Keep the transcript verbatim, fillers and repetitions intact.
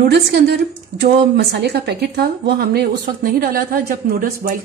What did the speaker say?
Noodles के अंदर जो मसाले का पैकेट था वो हमने उस वक्त नहीं डाला था जब नूडल्स बॉईल।